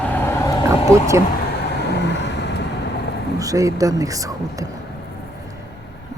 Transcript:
А потім вже і до них сходимо.